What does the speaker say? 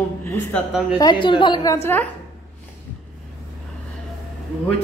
বুঝতে পারতাম যে চুল ভালো করে আঁচড়া।